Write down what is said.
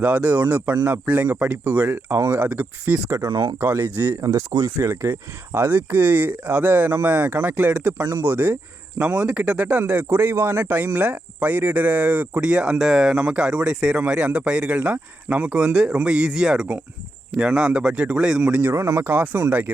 அதாவது ஒன்று பண்ணால் பிள்ளைங்க படிப்புகள், அவங்க அதுக்கு ஃபீஸ் கட்டணும், காலேஜு அந்த ஸ்கூல்ஸுகளுக்கு. அதுக்கு அதை நம்ம கணக்கில் எடுத்து பண்ணும்போது நம்ம வந்து கிட்டத்தட்ட அந்த குறைவான டைமில் பயிரிடக்கூடிய அந்த நமக்கு அறுவடை செய்கிற மாதிரி அந்த பயிர்கள் தான் நமக்கு வந்து ரொம்ப ஈஸியாக இருக்கும். ஏன்னா அந்த பட்ஜெட்டுக்குள்ளே இது முடிஞ்சிடும், நம்ம காசும் உண்டாக்கி.